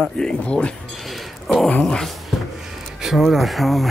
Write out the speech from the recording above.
Irgendwo. Oh. So, da schauen wir.